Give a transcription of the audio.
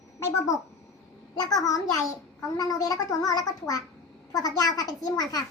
ใบบัวบก แล้วก็หอมใหญ่ของเมืองนอร์เวย์แล้วก็ถั่วงอกแล้วก็ถั่วฝักยาวค่ะเป็นสีม่วงค่ะ